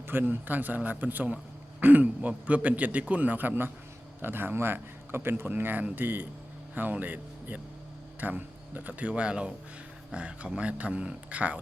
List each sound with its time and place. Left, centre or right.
0.1 s a man's voice: right